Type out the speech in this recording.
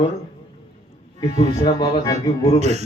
की तुळशीराम बाबा सारखे गुरु भेटले.